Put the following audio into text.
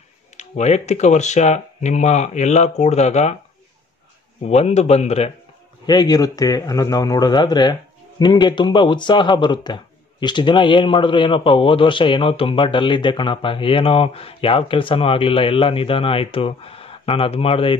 ವೈಯಕ್ತಿಕ ವರ್ಷ ನಿಮ್ಮ ಎಲ್ಲ ಕೂಡಿದಾಗ ಒಂದು ಬಂದರೆ ಹೇಗಿರುತ್ತೆ ಅನ್ನೋದು ನಾವು ನೋಡೋದಾದರೆ ನಿಮಗೆ ತುಂಬ ಉತ್ಸಾಹ ಬರುತ್ತೆ. ಇಷ್ಟು ದಿನ ಏನು ಮಾಡಿದ್ರು ಏನೋಪ್ಪ, ಹೋದ ವರ್ಷ ಏನೋ ತುಂಬ ಡಲ್ ಇದ್ದೆ ಕಣಪ್ಪ, ಏನೋ ಯಾವ ಕೆಲಸನೂ ಆಗಲಿಲ್ಲ, ಎಲ್ಲ ನಿಧಾನ ಆಯಿತು, ನಾನು ಅದು ಮಾಡಿದೆ.